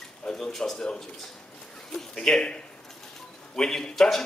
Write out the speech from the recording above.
I don't trust the audience. Again, when you touch it.